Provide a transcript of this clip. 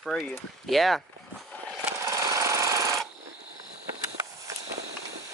Spray you. Yeah.